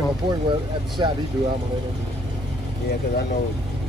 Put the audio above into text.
A point where at the shop he do it, I'm gonna let him do it. Yeah, because I know.